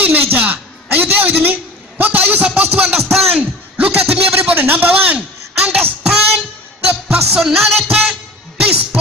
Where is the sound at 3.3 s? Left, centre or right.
Right.